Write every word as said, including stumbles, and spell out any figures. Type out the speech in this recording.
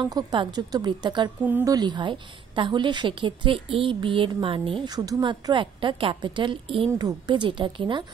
সংখ্যক পাকযুক্ত বৃত্তাকার কুণ্ডলী হয়, তাহলে সেক্ষেত্রে এই বি এর মানে শুধুমাত্র একটা ক্যাপিটাল এন ঢুকবে, যেটা কিনা।